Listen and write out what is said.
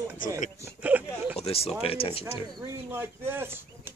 Well, this they'll pay attention to. Green like this.